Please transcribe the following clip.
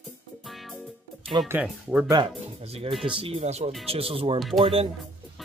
Okay, we're back. As you guys can see, that's why the chisels were important.